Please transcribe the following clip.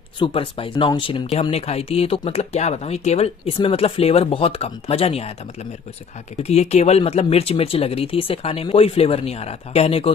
Super spice नोंगशिम की हमने खाई थी ये, तो मतलब क्या बताऊं, ये केवल इसमें मतलब फ्लेवर बहुत कम था, मजा नहीं आया था मतलब मेरे को इसे खा के, क्योंकि ये केवल मतलब मिर्च मिर्च लग रही थी इसे खाने में, कोई फ्लेवर नहीं आ रहा था। कहने को।